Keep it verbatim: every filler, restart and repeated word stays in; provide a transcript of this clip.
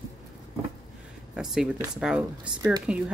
Let's see what this is about. Spirit, can you